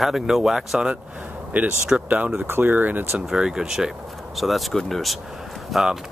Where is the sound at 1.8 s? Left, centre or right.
Right.